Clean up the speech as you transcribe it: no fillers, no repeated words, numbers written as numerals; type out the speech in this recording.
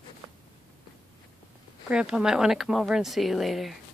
Grandpa might want to come over and see you later.